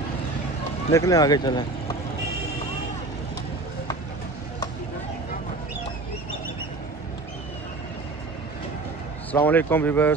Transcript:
निकलें आगे चलें। अस्सलाम वालेकुम व्यूअर्स।